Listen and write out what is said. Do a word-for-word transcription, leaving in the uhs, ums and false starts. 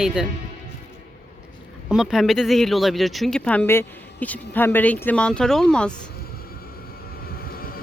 Ama pembe de zehirli olabilir. Çünkü pembe hiç pembe renkli mantar olmaz.